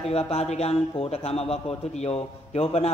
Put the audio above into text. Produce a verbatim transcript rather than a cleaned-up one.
วปาติกังโพธคามวะโคทุติโยโยปนา